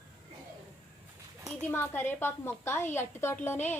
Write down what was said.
ఇది మా కరివేపాకు మొక్క. ఈ అరటి తోటలోనే.